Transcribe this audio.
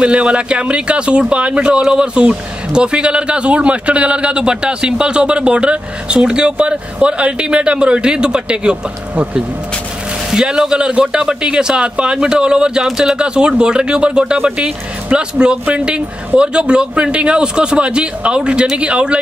मिलने वाला। कैमरिक का suit, 5 metre all over suit, coffee colour का suit, mustard colour का दुपट्टा, simple sober border suit के ऊपर और अल्टीमेट एम्ब्रॉयडरी दुपट्टे के ऊपर। ओके जी। येलो कलर गोटा पट्टी के साथ 5 metre all over जाम सिल्क का सूट, बॉर्डर के ऊपर गोटा पट्टी plus block printing, और जो ब्लॉक प्रिंटिंग है उसको सुभाजी आउट यानी कि आउटलाइन।